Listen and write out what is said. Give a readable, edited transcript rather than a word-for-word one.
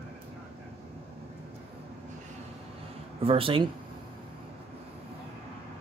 Reversing.